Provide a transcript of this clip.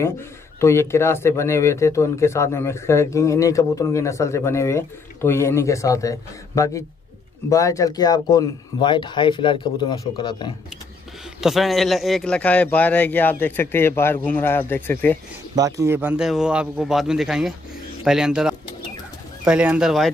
तो ये किरास से बने हुए थे, तो इनके साथ में मिक्स करें क्योंकि इन्हीं कबूतरों की नस्ल से बने हुए हैं, तो ये इन्हीं के साथ है। बाकी बाहर चल के आपको white high flyer कबूतर का शो कराते हैं। तो फ्रेंड एक लखा है बाहर रह गया, आप देख सकते हैं ये बाहर घूम रहा है, आप देख सकते हैं। बाकी ये बंद है वो आपको बाद में दिखाएंगे, पहले अंदर वाइट।